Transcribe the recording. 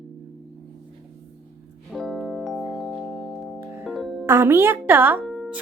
আমি একটা।